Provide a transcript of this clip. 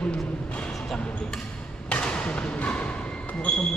Si Champion League. Bukas ang.